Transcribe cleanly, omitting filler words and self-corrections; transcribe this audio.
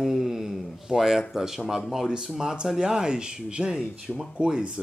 Um poeta chamado Maurício Matos. Aliás, gente, uma coisa.